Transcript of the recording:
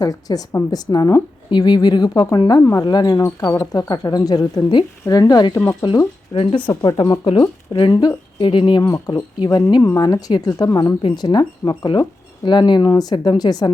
Select చేసి పంపిస్తున్నాను. ఇవి విరిగిపోకుండా మరలా నేను కవర్తో కట్టడం జరుగుతుంది. 2 అరటి మొక్కలు, 2 సపోటా మొక్కలు, 2 ఎడినియం మొక్కలు. ఇవన్నీ మన చేతులతో మనం పెంచిన మొక్కలు. ఇలా నేను సిద్ధం చేశాను.